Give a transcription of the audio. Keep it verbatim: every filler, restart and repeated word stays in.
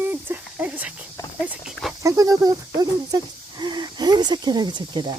자, 아이고 착해, 아이고 착해. 잠깐 여기 여기 여기 착해. 아이고 착해라, 아이고 착해라.